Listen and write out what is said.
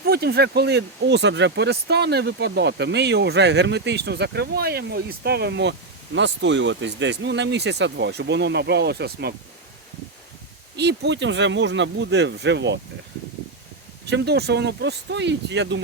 Потім вже, коли осад вже перестане випадати, ми його вже герметично закриваємо і ставимо настоюватись десь, ну, на місяця два, щоб воно набралося смаку. І потім вже можна буде вживати. Чим довше воно простоїть, я думаю,